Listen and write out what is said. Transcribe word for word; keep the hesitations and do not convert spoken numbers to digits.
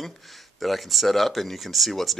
That I can set up, and you can see what's